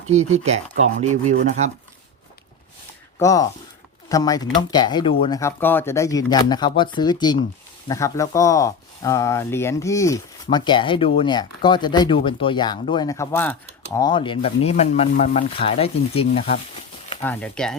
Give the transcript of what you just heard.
ที่แกะกล่องรีวิวนะครับ ก็ ทำไมถึงต้องแกะให้ดูนะครับ ก็จะได้ยืนยันนะครับว่าซื้อจริงนะครับ แล้วก็ เหรียญที่มาแกะให้ดูเนี่ยก็จะได้ดูเป็นตัวอย่างด้วยนะครับ ว่าอ๋อเหรียญแบบนี้มันขายได้จริง ๆ นะครับ เดี๋ยวแกะให้